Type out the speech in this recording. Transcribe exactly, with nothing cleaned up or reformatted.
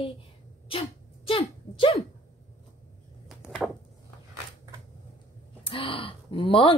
Jump, jump, jump. Monkey.